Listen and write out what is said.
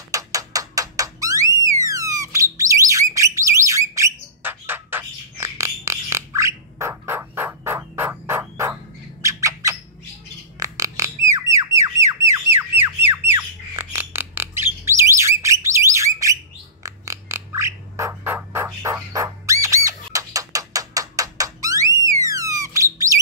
(no speech)